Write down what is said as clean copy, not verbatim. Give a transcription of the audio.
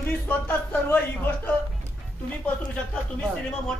तुम्ही स्वतः सर्व ही गोष्ट तुम्ही पसरू शकता. तुम्ही सिनेमा मोठा.